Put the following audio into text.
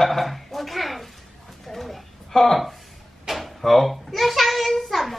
我看。哈，好。那下面是什么？